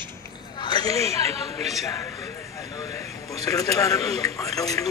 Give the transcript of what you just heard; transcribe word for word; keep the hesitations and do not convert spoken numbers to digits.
പറഞ്ഞില്ലേ? വിളിച്ച്. ഹോസ്പിറ്റലിൽ ആരാ? ആരാ? ഒരു.